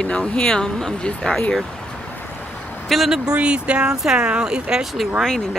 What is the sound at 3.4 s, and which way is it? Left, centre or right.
Speech, right.